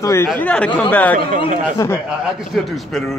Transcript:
Week. You got to come back. I can still do spinneroonie.